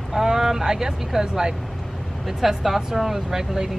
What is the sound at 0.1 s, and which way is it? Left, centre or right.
Speech, centre.